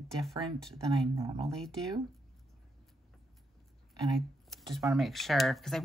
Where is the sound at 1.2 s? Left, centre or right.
Centre.